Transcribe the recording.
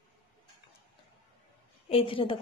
ଏଇଥିରେ।